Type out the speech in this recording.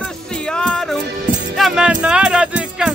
Apreciaram a maneira de cantar.